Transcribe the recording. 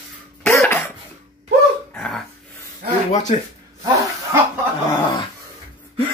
Ah, watch it. Ah.